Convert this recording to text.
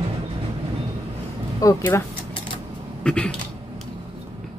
ஓகேவா?